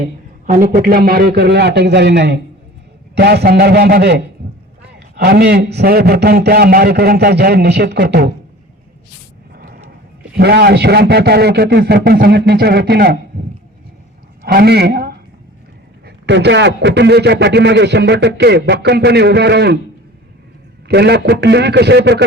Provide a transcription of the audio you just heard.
आणि कुठल्या मारेकऱ्याला अटक झाली नाही. त्या संदर्भामध्ये आम्ही सर्वप्रथम त्या मारेकऱ्यांचा जाहीर निषेध करतो. या श्रीरामपूर तालुक्यातील सरपंच संघटनेच्या वतीनं आम्ही त्यांच्या कुटुंबियाच्या पाठीमागे 100% भक्कमपणे उभा राहून त्यांना कुठल्याही कशाही प्रकार.